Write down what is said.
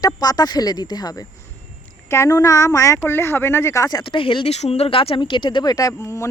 পাতা ফেলে দিতে হবে, কেননা মায়া করলে হবে না যে গাছ এতটা হেলদি সুন্দর গাছ আমি কেটে দেবো, এটা মনে।